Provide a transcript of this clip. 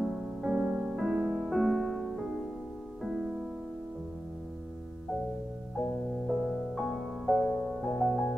(no speech)